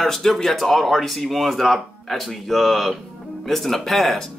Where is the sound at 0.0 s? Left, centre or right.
Centre.